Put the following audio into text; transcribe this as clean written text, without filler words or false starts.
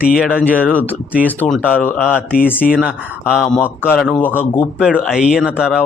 తీస్తూ ఉంటారు. ఆ తీసిన ఆ మొక్కలను ఒక గుప్పెడు అయిన తర్వాత.